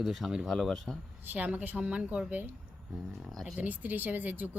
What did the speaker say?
শুধু স্বামীর ভালোবাসা। সে আমাকে সম্মান করবে। হ্যাঁ, আচ্ছা। একজন স্ত্রী হিসেবে যে যোগ্য।